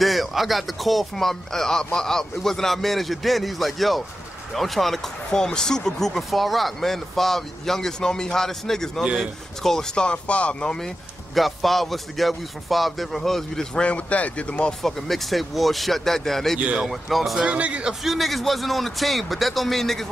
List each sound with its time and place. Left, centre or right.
0.0 s a man's voice: centre
9.0 s speech: centre
9.6 s speech: centre
11.3 s a man's voice: centre
13.7 s speech: left
14.8 s a man's voice: centre
16.5 s a man's voice: right
16.8 s a man's voice: centre
17.4 s speech: right
18.0 s a man's voice: centre